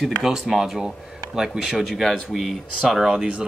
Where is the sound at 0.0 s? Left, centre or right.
Centre.